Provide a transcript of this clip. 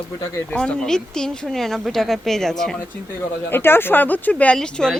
টাকা এই ড্রেসটা অনলি 399 টাকায় পেয়ে যাচ্ছেন। মানে চিন্তাই করা যায় না। এটাও সর্বোচ্চ 42-44।